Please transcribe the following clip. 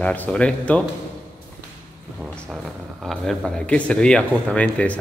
Hablar sobre esto. Vamos a ver para qué servía justamente esa.